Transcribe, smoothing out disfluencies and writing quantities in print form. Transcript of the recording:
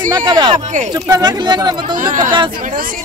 ना करा, चुप रख लिया करो, बताओ तो 50।